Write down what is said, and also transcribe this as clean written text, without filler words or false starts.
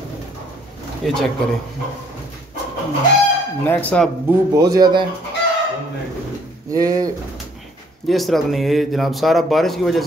ये चेक करें। नेक्स्ट साहब, बू बहुत ज़्यादा है। ये इस तरह तो नहीं है जनाब, सारा बारिश की वजह से।